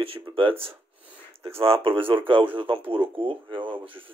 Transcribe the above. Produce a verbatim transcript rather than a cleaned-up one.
Největší blbec, takzvaná provizorka, už je to tam půl roku, jo, nebo tři.